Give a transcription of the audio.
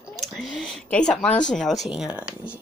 幾十蚊都算有錢㗎啦。